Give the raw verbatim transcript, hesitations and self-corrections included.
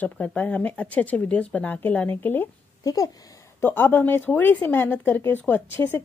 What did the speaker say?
Up करता है हमें अच्छे अच्छे वीडियोस बना के लाने के लिए, ठीक है। तो अब हमें थोड़ी सी मेहनत करके इसको अच्छे से।